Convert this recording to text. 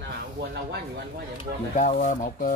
Quên lâu quá, nhiều anh quá vậy em quên. Chiều cao 1.